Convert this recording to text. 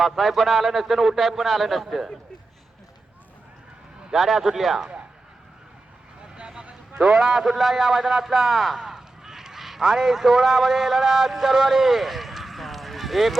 बसाय पण आलं नसतं आणि उठाय पण आलं नसतं. गाड्या सुटल्या. 16 सुटला या मैदानातला आणि 16 मध्ये लढत चालू झाली. एक.